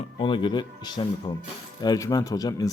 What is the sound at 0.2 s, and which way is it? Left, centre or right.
Speech, left.